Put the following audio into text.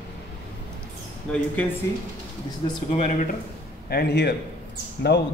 Now you can see this is the sphygmomanometer, and here now.